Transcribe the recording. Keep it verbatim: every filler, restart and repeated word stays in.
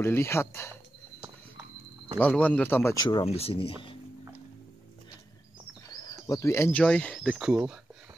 Boleh lihat laluan bertambah curam di sini. But we enjoy the cool.